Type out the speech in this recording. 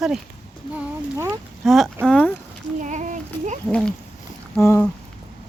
ખરી. હા હા હા.